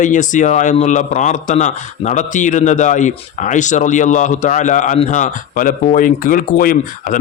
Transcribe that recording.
യസീറ എന്നുള്ള പ്രാർത്ഥന നടത്തിയിരുന്നതായി ആയിഷ റളിയല്ലാഹു തആല അൻഹ പലപ്പോഴും കേൾക്കുകയും.